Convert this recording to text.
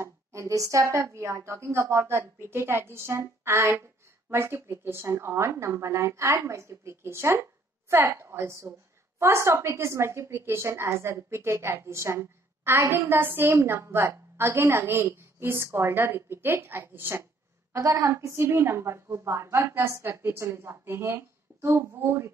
In this chapter we are talking about the repeated addition and multiplication on number line and multiplication fact also. First topic is multiplication as a repeated addition. Adding the same number again again is called a repeated addition. अगर हम किसी भी number को बार बार plus करते चले जाते हैं तो वो।